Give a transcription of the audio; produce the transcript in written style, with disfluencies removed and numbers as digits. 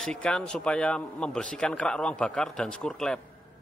Supaya membersihkan kerak ruang bakar dan skur klep.